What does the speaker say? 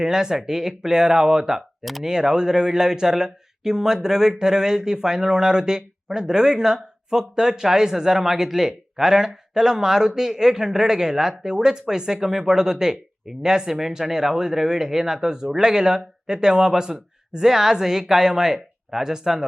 खेळण्यासाठी एक प्लेअर हवा होता. त्यांनी राहुल द्रविडला विचारलं. किंमत द्रविड ठरवेल ती फायनल होणार होती, पण द्रविडनं फक्त 40,000 मागितले, कारण त्याला मारुती 800 घ्यायला तेवढेच पैसे कमी पडत होते. इंडिया सिमेंट्स आणि राहुल द्रविड हे नातं जोडलं गेलं ते तेव्हापासून, जे आजही कायम आहे. राजस्थान.